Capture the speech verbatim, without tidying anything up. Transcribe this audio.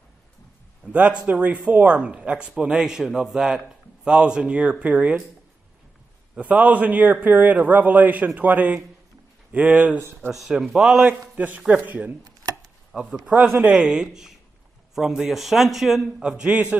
And that's the Reformed explanation of that thousand year period. The thousand year period of Revelation twenty is a symbolic description of the present age from the ascension of Jesus.